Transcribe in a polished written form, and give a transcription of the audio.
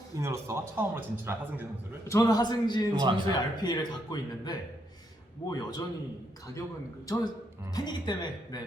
인으로서 처음으로 진출한 하승진 선수를 저는 하승진 응원합니다. 선수의 RPA를 갖고 있는데 뭐 여전히 가격은 저는 팬이기 때문에 네.